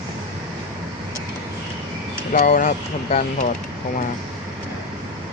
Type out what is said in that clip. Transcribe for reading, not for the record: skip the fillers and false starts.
เรานะครับทำการถอดออกมา